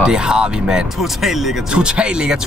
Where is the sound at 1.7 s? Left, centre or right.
Centre.